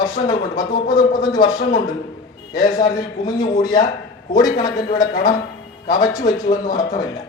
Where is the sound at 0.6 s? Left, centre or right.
Left.